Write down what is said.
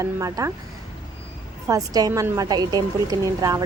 అనమాట. First time అనమాట ఈ టెంపుల్కి నేను రావడం.